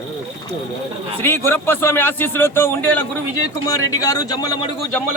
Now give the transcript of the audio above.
శ్రీ గురప్ప స్వామి ఆశీస్సులతో ఉండేల గురు విజయ్ కుమార్ రెడ్డి గారు, జమ్మలమడుగు.